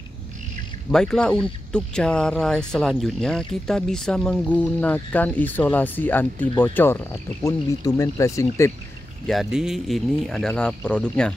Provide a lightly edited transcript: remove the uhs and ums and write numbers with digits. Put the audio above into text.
Baiklah, untuk cara selanjutnya kita bisa menggunakan isolasi anti bocor ataupun bitumen flashing tape. Jadi ini adalah produknya.